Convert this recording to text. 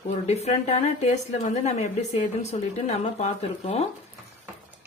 ஒரு டிஃப்ரெண்ட்டான டேஸ்ட்ல வந்து நம்ம எப்படி செய்யுதுன்னு சொல்லிட்டு நம்ம பார்த்துருக்கோம்.